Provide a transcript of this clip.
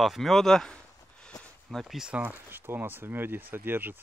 Меда. Написано, что у нас в меде содержится.